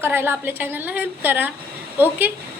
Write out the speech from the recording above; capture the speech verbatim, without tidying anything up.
करायला आपल्या चॅनलला हेल्प करा. ओके.